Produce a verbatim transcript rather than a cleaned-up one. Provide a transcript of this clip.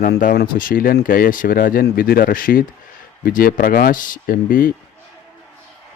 Nandavanam Suseelan, K S Sivarajan, Vithura Rasheed, Vijayaprakash M P.